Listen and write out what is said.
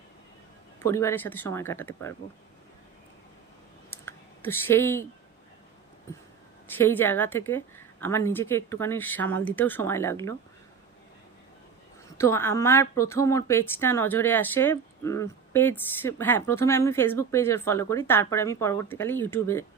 পরিবারের সাথে সময় কাটাতে পারবো। তো সেই সেই জায়গা থেকে আমার নিজেকে একটুখানি সামাল দিতেও সময় লাগলো। তো আমার প্রথম ওর পেজটা নজরে আসে, পেজ, হ্যাঁ, প্রথমে আমি ফেসবুক পেজের ফলো করি, তারপরে আমি পরবর্তীকালে ইউটিউবে।